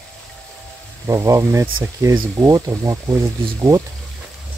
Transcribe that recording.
Provavelmente isso aqui é esgoto, alguma coisa de esgoto.